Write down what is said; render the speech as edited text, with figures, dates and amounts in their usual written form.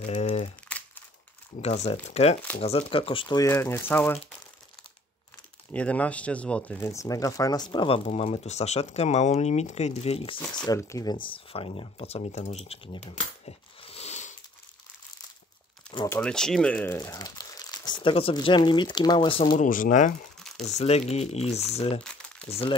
Gazetkę. Gazetka kosztuje niecałe 11 zł, więc mega fajna sprawa, bo mamy tu saszetkę, małą limitkę i dwie XXL-ki, więc fajnie. Po co mi te nożyczki, nie wiem. No to lecimy. Z tego co widziałem, limitki małe są różne. Z Legii i z